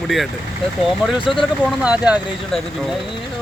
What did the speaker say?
Comedy ഉത്സവത്തിലൊക്കെ പോകണമെന്ന് ആദ്യം ആഗ്രഹിച്ചിട്ടുണ്ടായിരുന്നു. പിന്നെ ഈ